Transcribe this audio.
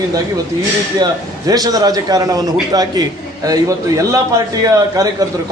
ಇವತ್ತು ಈ ರೀತಿಯ ದ್ವೇಷದ ರಾಜಕಾರಣವನ್ನು ಹುಟ್ಟಾಕಿ ಇವತ್ತು ಎಲ್ಲ ಪಾರ್ಟಿಯ ಕಾರ್ಯಕರ್ತರು.